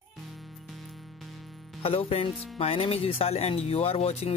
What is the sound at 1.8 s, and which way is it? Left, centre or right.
Speech, left.